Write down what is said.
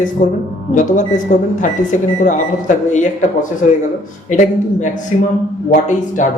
Press করবেন, যতবার press করবেন 30 সেকেন্ড করে আপ হতে থাকবে। এই একটা প্রসেস হয়ে গেল। এটা কিন্তু ম্যাক্সিমাম ওয়াটেই স্টার্ট।